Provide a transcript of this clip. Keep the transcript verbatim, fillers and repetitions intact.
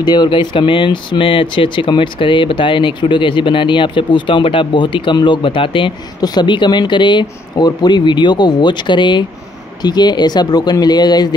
दे। और guys comments में अच्छे अच्छे कमेंट्स करें, बताएं नेक्स्ट वीडियो कैसी बनानी है, आपसे पूछता हूँ बट आप बहुत ही कम लोग बताते हैं, तो सभी कमेंट करें और पूरी वीडियो को वॉच करें, ठीक है। ऐसा ब्रोकन मिलेगा गाइस।